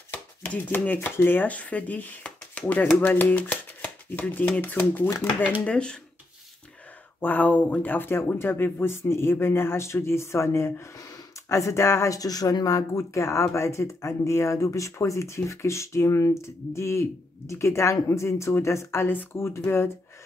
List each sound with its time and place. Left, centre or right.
0.1 s chopping: left
0.7 s speech: left
5.5 s speech: left
7.2 s speech: left
11.0 s a sound: left
12.1 s speech: left